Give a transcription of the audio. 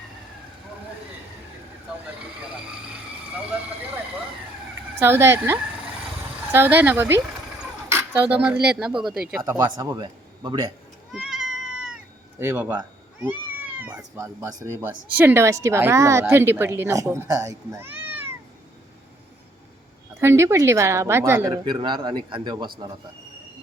14 आहेत ना? 14 आहे ना बबी? 14 मजले आहेत ना, बघतोय. आता बस हा बाब्या, बबड्या, ए बाबा, बस बस बस रे बस. शंड वाजती बाबा. ऐक ना बाळा, ऐक ना, थंडी पडली, नको. ऐक ना, ऐक ना. थंडी पडली बाळा, बाद झालं. माघारी फिरणार आणि खांद्यावर बसणार आता.